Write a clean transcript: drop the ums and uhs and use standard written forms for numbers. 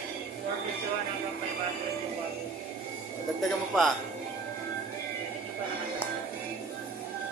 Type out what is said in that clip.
451 hanggang 500 yung bago. Dagdagan mo pa. Pwede nyo pa naman.